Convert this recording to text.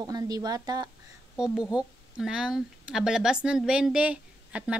Ng diwata o buhok ng abalabas ng duwende at.